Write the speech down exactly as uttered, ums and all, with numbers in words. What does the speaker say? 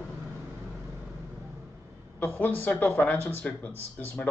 The full set of financial statements is made.